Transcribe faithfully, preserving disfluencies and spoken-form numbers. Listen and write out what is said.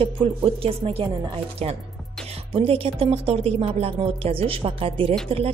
Pul o'tkazmaganini aytgan. Bunday katta miqdordagi mablag'ni o'tkazish faqat direktorlar.